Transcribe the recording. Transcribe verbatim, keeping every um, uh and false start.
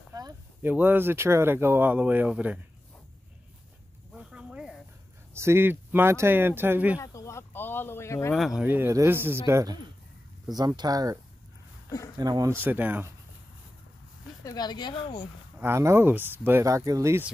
Huh? It was a trail that go all the way over there. Where from where? See, Monte and Tavia? You have to walk all the way around. Wow, yeah, this is better. Because I'm tired and I want to sit down. You still got to get home. I know, but I can at least